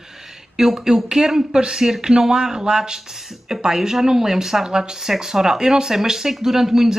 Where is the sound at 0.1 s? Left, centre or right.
Centre.